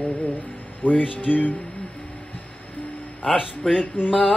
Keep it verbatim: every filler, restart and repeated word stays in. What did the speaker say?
Always do. I spent my